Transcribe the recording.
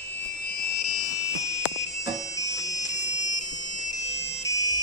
(no speech)